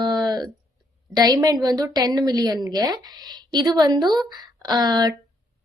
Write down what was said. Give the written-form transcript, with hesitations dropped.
Diamond ಬಂದು 10 ಮಿಲಿಯನ್ಗೆ. ಇದು ಬಂದು.